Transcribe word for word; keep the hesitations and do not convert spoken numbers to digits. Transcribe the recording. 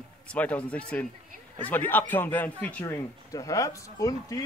zweitausendsechzehn. Das war die Uptown Band featuring The Herbs und die